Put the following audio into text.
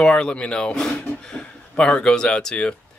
Are, let me know. My heart goes out to you.